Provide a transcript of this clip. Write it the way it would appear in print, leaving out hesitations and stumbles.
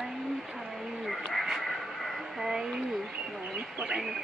ថៃថៃមកស្គាល់អញ។